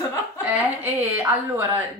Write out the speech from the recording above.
E allora,